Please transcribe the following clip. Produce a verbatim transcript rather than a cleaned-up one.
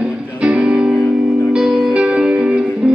(no speech)